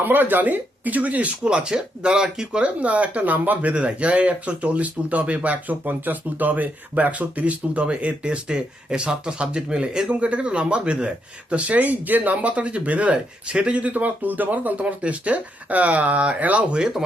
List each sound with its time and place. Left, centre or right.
0.0 s speech: right
1.5 s speech: right
11.5 s speech: right
12.4 s speech: right